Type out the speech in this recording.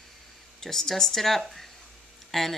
Just dust it up and